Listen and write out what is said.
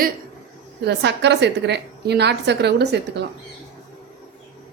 இதில் சர்க்கரை சேர்த்துக்கிறேன். நீங்கள் நாட்டு சர்க்கரை கூட சேர்த்துக்கலாம்.